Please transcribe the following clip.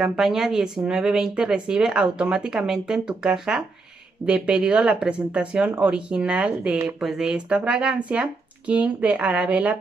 Campaña 19-20 recibe automáticamente en tu caja de pedido la presentación original de, pues, de esta fragancia, King de Arabela